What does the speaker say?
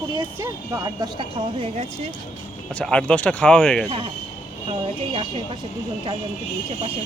কুড়ি এসছে, 8-10টা খাওয়া হয়ে গেছে। আচ্ছা, 8-10টা খাওয়া হয়ে গেছে। হ্যাঁ, খাওয়া হয়েছে। এই আশেপাশে দুজন চারজনকে দিয়েছে, পাশে।